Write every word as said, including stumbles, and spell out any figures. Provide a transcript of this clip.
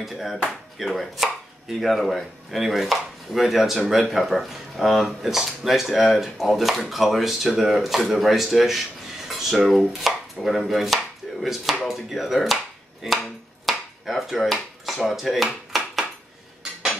To add, get away. He got away. Anyway, I'm going to add some red pepper. Um, it's nice to add all different colors to the to the rice dish. So what I'm going to do is put it all together, and after I saute